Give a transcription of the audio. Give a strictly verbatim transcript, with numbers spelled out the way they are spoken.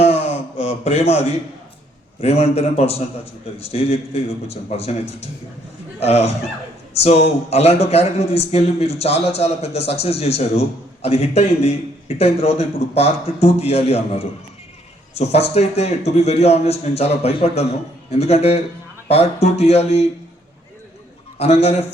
ఆ, ప్రేమ అది. ప్రేమ అంటేనే పర్సనల్ టచ్ ఉంటుంది. స్టేజ్ ఎక్కితే ఇది కొంచెం పరిచయం అవుతుంటుంది. సో అలాంటి క్యారెక్టర్ తీసుకెళ్ళి మీరు చాలా చాలా పెద్ద సక్సెస్ చేశారు. అది హిట్ అయింది. హిట్ అయిన తర్వాత ఇప్పుడు పార్ట్ టూ తీయాలి అన్నారు. సో ఫస్ట్ అయితే, to be very honest, నేను చాలా భయపడ్డాను. ఎందుకంటే పార్ట్ టూ తీయాలి అనగానే.